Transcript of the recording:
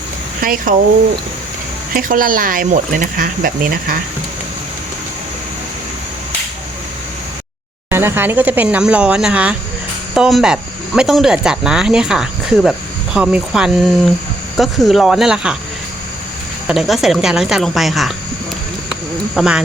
ให้เขาละลายหมดเลยนะคะ แบบนี้นะคะ นะคะ นี่ก็จะเป็นน้ำร้อนนะคะ ต้มแบบไม่ต้องเดือดจัดนะเนี่ยค่ะ คือแบบพอมีควันก็คือร้อนนั่นแหละค่ะ จากนั้นก็ใส่น้ำยาล้างจานลงไปค่ะ ประมาณ